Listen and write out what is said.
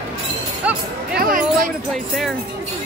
Oh, it went all over the place there.